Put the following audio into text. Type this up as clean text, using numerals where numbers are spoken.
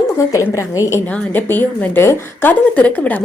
கிளம்புறாங்க. ஏன்னா அந்த பியோன் வந்து கதவை திறக்க விடாம.